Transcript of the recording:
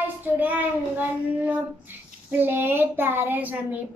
Today I'm gonna play Taare Zameen.